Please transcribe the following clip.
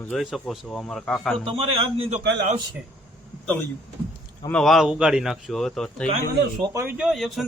જોઈ શકો છો અમારા કાકાનું. તો તમારે આજ નહીં તો કાલે આવશે તળિયું. અમે વાળ ઉગાડી નાખશું હવે તો થઈ ગયું કાંઈ મને ને. સોંપાવી જો 100.